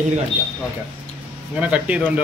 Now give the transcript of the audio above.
ഇത് കാണിക്കാം. ഓക്കെ, ഇങ്ങനെ കട്ട് ചെയ്തുകൊണ്ട്.